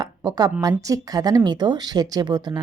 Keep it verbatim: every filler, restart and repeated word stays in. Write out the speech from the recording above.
ఒక మంచి కథను మీతో షేర్ చేయబోతున్నాను.